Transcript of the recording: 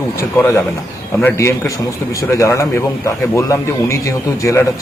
উচ্ছেদ করা যাবে না। আমরা ডিএমকে সমস্ত বিষয়টা জানালাম এবং তাকে বললাম যে উনি যেহেতু জেলাটা